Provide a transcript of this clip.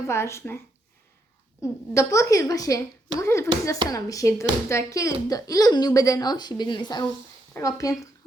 Ważne. Dopóki właśnie muszę po prostu zastanowić się, do ilu dni będę nosić, będę mieć taką piękną.